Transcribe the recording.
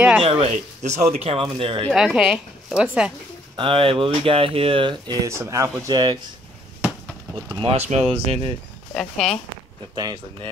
Yeah. Narrate. Just hold the camera. I'm gonna narrate. Okay. What's that? All right. What we got here is some Apple Jacks with the marshmallows in it. Okay. The things look nasty.